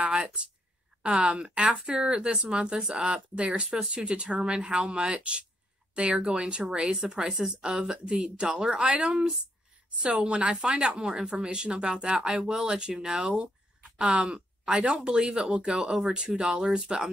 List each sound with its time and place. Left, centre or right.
0.0 s a woman's voice: right